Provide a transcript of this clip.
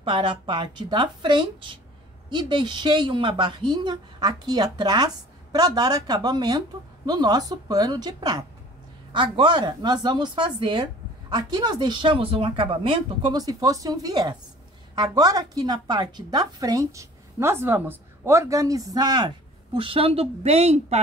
Para a parte da frente e deixei uma barrinha aqui atrás para dar acabamento no nosso pano de prato. Agora, nós vamos fazer, aqui nós deixamos um acabamento como se fosse um viés. Agora, aqui na parte da frente, nós vamos organizar, puxando bem para